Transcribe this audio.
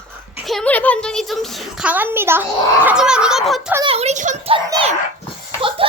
괴물의 판정이 좀 강합니다. 하지만 이거 버터는 우리 현타님! 버터.